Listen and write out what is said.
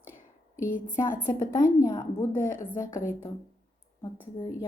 І це питання буде закрито. От.